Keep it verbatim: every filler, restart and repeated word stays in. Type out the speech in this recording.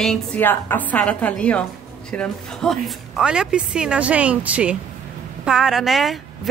E a, a Sara tá ali, ó, tirando foto. Olha a piscina, gente. Para, né?